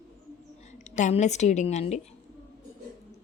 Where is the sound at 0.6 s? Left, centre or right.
Left.